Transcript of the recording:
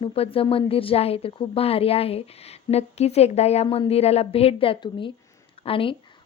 विष्णुपदचं मंदिर जे आहे ते खूप भारी आहे. नक्कीच एकदा या मंदिराला भेट द्या तुम्ही आणि.